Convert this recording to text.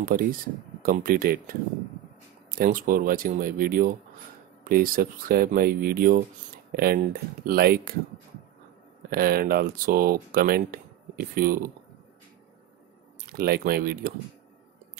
Is completed. Thanks for watching my video. Please subscribe my video and like, and also comment if you like my video.